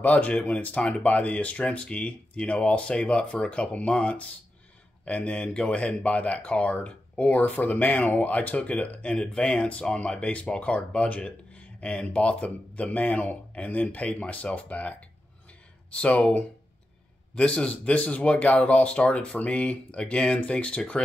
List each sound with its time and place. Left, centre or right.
0.0 s speech: left